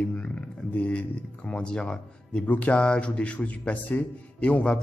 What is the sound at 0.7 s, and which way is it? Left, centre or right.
Speech, left.